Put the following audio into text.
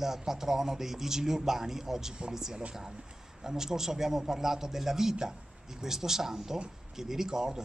patrono dei vigili urbani, oggi polizia locale. L'anno scorso abbiamo parlato della vita di questo santo, che vi ricordo.